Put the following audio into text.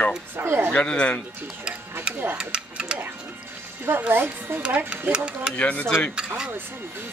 Go. Sorry. You got it in. T-shirt. I can vibe. I can balance. You got legs? They work. You got it tape. All of a sudden, he's